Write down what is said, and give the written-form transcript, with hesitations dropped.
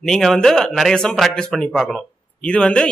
நீங்க வந்து நிறைய சம் பிராக்டிஸ் பண்ணி பார்க்கணும். இது வந்து